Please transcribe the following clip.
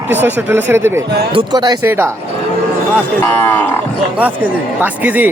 66 হলে ছেড়ে দেবে। দুধ কটা আছে এটা? 5 KG. 5 KG. 5 KG.